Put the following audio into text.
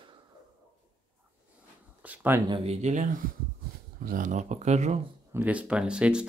Спальню видели. Заново покажу. Две спальни с этой